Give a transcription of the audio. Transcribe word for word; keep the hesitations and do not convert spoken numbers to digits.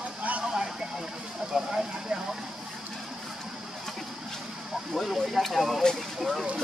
មួយលោកចាស់។